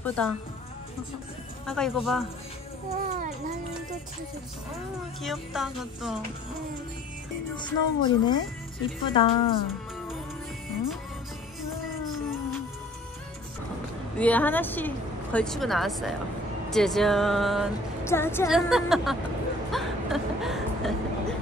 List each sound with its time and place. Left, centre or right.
0.0 s speech: centre
1.7 s a woman's voice: centre
3.1 s a child's voice: right
5.2 s a woman's voice: centre
7.5 s a woman's voice: centre
14.1 s a woman's voice: centre
18.5 s a woman's voice: centre
19.7 s a sound: centre